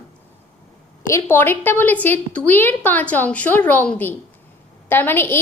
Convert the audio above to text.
এর পরেরটা বলেছে 2-এর 5 অংশ রং দিই, তার মানে।